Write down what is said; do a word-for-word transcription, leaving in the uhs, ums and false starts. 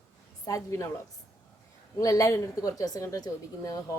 Sajveena vlogs. നിങ്ങളെല്ലാവരും എന്റെ അടുത്ത് കുറച്ച് ദിവസം കൊണ്ട് ചോദിക്കുന്ന ഹോം.